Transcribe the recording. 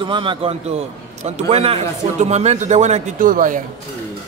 Tu mamá con tu momento de buena actitud, vaya. Sí.